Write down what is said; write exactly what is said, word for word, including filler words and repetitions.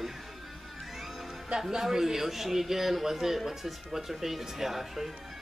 Who's That flower Blue Yoshi again? Was it? What's his? What's her face? Yeah, It's Hannah. Ashley.